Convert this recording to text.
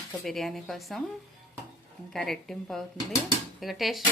ఇంకా బిర్యానీ కోసం ఇంకా రెట్టింపు అవుతుంది. ఇక టేస్ట్.